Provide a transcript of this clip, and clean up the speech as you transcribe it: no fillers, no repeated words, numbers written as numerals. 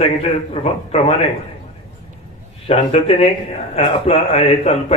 सांगितल्याप्रमाणे शांततेने आपला हे चालू.